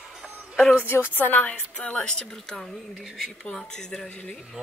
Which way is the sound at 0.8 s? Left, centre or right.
Left.